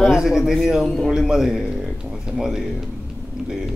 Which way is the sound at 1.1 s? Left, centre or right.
Centre.